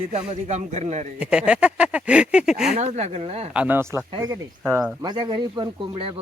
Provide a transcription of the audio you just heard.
शेतामध्ये काम करणारे आणावंच लागेल ना. आणावंच लागतं. आहे का नाही? हा. माझ्या घरी पण कोंबड्या.